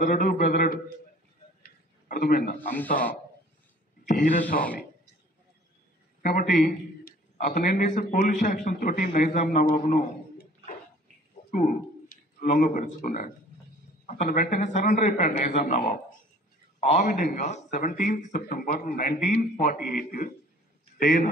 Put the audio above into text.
బెదరడు బెదరడు, అర్థమైందా? అంత ధీరశాలి. కాబట్టి అతను ఏం చేస్తే పోలీస్ యాక్షన్ తోటి నైజాం నవాబును లొంగపరుచుకున్నాడు. అతను వెంటనే సరెండర్ అయిపోయాడు నైజాం నవాబు. ఆ విధంగా 17th September 1948 day.